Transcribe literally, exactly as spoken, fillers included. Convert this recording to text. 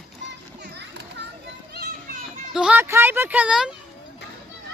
Duha kay bakalım.